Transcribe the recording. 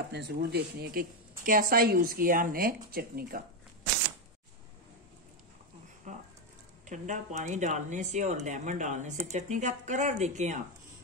आपने ज़रूर देखनी है कि कैसा यूज़ किया हमने चटनी का। ठंडा पानी डालने से और लेमन डालने से चटनी का कलर देखें आप।